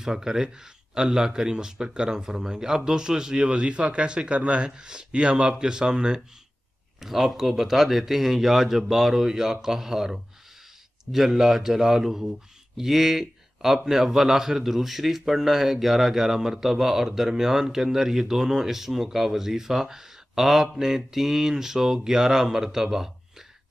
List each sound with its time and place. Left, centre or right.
0.0 s speech: centre
7.0 s speech: centre